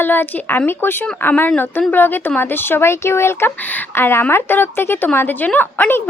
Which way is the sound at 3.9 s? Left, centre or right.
Left.